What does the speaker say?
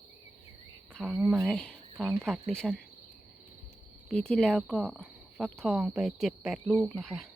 ค้างไม้ค้างผักดิฉัน ปีที่แล้วก็ฟักทองไป7-8ลูกนะคะ